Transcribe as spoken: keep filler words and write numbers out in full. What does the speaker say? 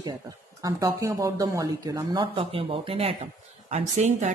Together. I'm talking about the molecule. I'm not talking about an atom. I'm saying that.